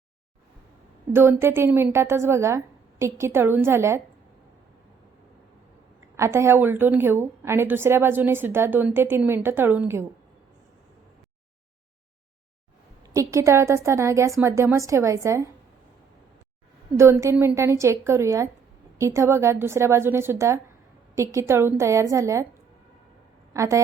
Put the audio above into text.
2 ते 3 मिनिटातच बघा टिक्की तळून झाल्यात. आता ह्या उलटून घेऊ आणि दुसऱ्या बाजूने सुद्धा 2 ते 3 मिनटं तळून घेऊ. टिक्की तळत असताना गॅस मध्यमच ठेवायचा आहे. 2-3 मिनिटांनी चेक करूयात. इथं बघा, दुसऱ्या बाजूने सुद्धा टिक्की तळून तयार झाल्यात. आता.